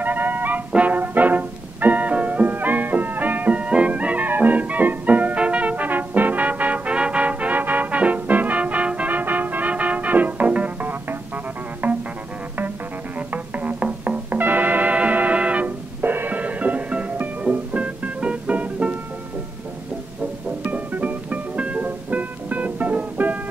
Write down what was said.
(no speech)